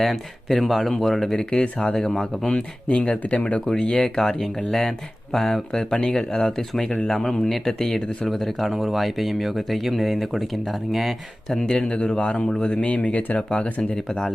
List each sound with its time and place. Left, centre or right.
0.0 s speech: centre
1.6 s speech: left
2.0 s speech: centre
2.5 s speech: left
3.7 s speech: centre
5.7 s speech: centre
11.5 s speech: centre
12.4 s speech: centre
12.6 s speech: left
13.9 s speech: centre